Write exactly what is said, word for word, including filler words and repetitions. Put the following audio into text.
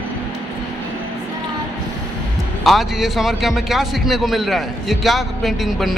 आज ये summer camp में क्या सीखने को मिल रहा है? ये क्या पेंटिंग बन